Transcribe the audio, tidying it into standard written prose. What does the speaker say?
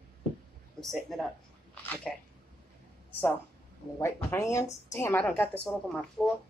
I'm setting it up. Okay. So, let me wipe my hands. Damn, I don't got this all over my floor.